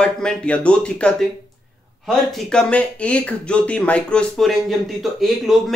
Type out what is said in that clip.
Compartment या दो theca थे, हर थीका में एक जो थी माइक्रोस्पोरेंजियम थी, तो एक लोब में।